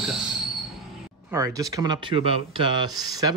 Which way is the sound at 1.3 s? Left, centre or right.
Centre.